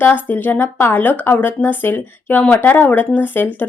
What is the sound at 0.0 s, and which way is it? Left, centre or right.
A woman's voice, left.